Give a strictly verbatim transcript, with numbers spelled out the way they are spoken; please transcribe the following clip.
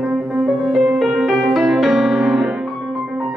(no speech)